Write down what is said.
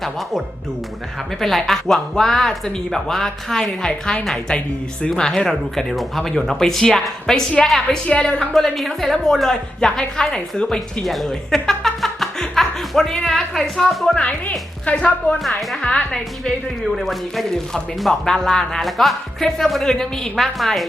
แต่ว่าอดดูนะครับ ไม่เป็นไรอะหวังว่าจะมีแบบว่าค่ายในไทยค่ายไหนใจดีซื้อมาให้เราดูกันในโรงภาพยนตร์เนาะไปเชียร์ไปเชียร์แอบไปเชียร์เร็วทั้งโดเรมีทั้งเซเลอร์มูนเลย อยากให้ค่ายไหนซื้อไปเชียร์เลย อ่ะวันนี้นะใครชอบตัวไหนนี่ ใครชอบตัวไหนนะฮะ ในที่เพจรีวิวในวันนี้ก็อย่าลืมคอมเมนต์บอกด้านล่างนะ แล้วก็คลิปสนุกอื่นๆยังมีอีกมากมาย